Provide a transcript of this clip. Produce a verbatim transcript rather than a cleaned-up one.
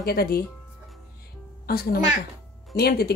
Kayak tadi. Awas kena mata. Ini yang titik.